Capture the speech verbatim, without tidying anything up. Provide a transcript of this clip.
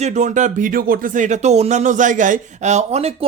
যে ড্রোনটা ভিডিও করতেছেন, এটা তো অন্যান্য জায়গায় আহ, অনেক।